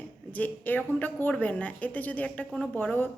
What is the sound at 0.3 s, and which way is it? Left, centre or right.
A woman's voice, left.